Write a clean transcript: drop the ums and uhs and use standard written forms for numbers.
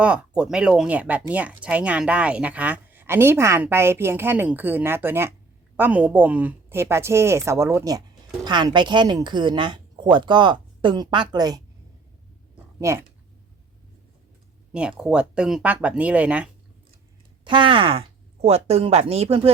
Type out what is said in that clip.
กดไม่ลงเนี่ยแบบเนี้ยใช้งานได้นะคะ อันนี้ผ่านไปเพียงแค่1คืนนะตัวเนี้ยป้าหมูบ่มเทปาเช่สาวรสเนี่ย ผ่านไปแค่1คืนนะ ขวดก็ตึงปักเลย เนี่ยขวดตึงปักแบบนี้เลยนะ ถ้าขวดตึงแบบนี้เพื่อนๆ